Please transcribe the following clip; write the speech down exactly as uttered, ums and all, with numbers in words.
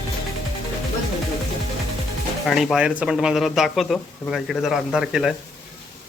आणि बाहेरचं पण तुम्हाला जरा दाखवतो. हे बघा, इकडे जरा अंधार केला आहे.